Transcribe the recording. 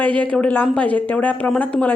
पाहिजे, केवढे लांब पाहिजे तेवढ्या प्रमाणात तुम्हाला.